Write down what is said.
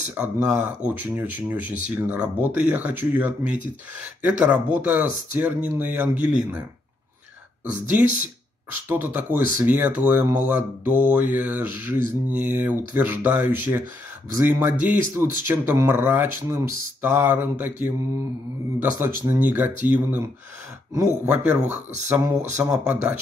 Одна очень-очень-очень сильная работа, я хочу ее отметить. Это работа Стерниной Ангелины. Здесь что-то такое светлое, молодое, жизнеутверждающее, взаимодействует с чем-то мрачным, старым, таким, достаточно негативным. Ну, во-первых, сама подача.